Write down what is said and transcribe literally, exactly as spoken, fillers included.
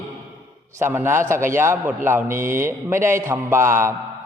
สมณะสักยะบุตรเหล่านี้ไม่ได้ทำบาป